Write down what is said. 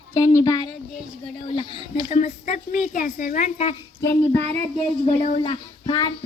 ज्यांनी भारत देश घडवला. नतमस्तक मी त्या सर्वांचा, ज्यांनी भारत देश घडवला. फार.